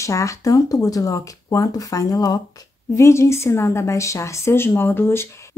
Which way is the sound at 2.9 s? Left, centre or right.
Left.